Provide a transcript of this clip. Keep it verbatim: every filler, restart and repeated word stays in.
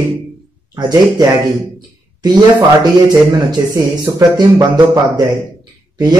Ajay Tyagi. PFRDA chairman వచ్చేసి సుప్రతీం బందోపాధ్యాయ్.